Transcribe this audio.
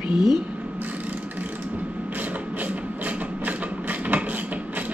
B.